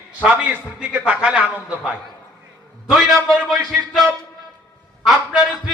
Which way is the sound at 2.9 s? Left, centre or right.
Centre.